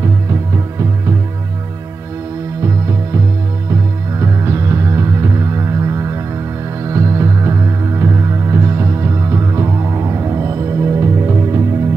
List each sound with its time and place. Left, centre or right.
0.0 s music: right
2.6 s music: right